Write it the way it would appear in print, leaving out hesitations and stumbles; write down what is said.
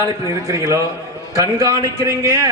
இருக்கிறீங்களோ, கண்காணிக்கிறீங்க.